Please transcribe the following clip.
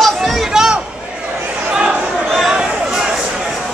There you go.